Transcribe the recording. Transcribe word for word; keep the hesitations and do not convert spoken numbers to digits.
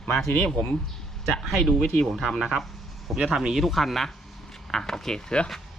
มาทีนี้ผมจะให้ดูวิธีผมทำนะครับ ผมจะทำอย่างนี้ทุกคันนะ อ่ะโอเคเถอะ